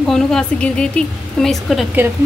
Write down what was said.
गोनू के हाथ से गिर गई थी तो मैं इसको ढक के रखूँ।